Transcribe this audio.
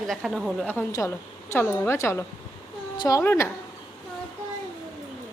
দেখানো হলো, এখন চলো চলো বাবা, চলো চলো না।